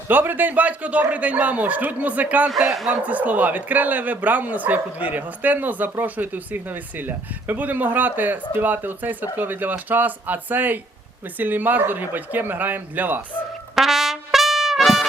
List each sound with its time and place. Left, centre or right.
0.1 s speech: right
13.7 s trumpet: centre